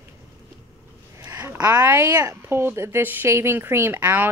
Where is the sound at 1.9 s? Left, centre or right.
Right.